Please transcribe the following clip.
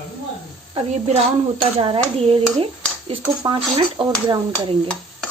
अब ये ब्राउन होता जा रहा है धीरे धीरे, इसको 5 मिनट और ब्राउन करेंगे।